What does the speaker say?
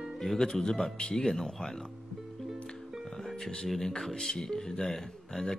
有一个组织把皮给弄坏了，确实有点可惜，是在。